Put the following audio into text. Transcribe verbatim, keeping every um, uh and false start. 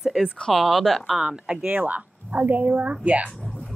Is called um, a gala. A gala? Yeah.